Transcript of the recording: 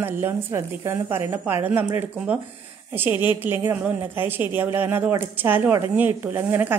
നല്ലോണം ശ്രദ്ധിക്കണം എന്ന് പറയുന്നത്. പഴം നമ്മളെടുക്കുമ്പോൾ ശരിയായിട്ടില്ലെങ്കിൽ നമ്മൾ ഉന്നക്കായ ശരിയാവില്ല. കാരണം അത് ഉടച്ചാലും ഉടഞ്ഞ് കിട്ടില്ല. അങ്ങനെ.